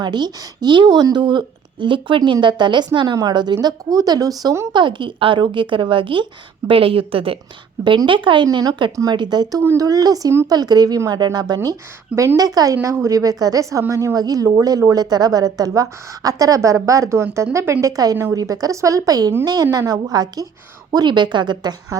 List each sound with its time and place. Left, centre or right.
0.0 s speech: right
0.9 s speech: right
4.7 s a woman's voice: right
6.6 s a woman's voice: right
7.9 s a woman's voice: right
8.5 s a woman's voice: right
9.7 s a woman's voice: right
12.7 s a woman's voice: right
20.9 s a woman's voice: right